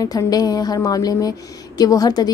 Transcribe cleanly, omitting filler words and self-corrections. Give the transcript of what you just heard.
ठंडे हैं हर मामले में, कि वो हर तरीके।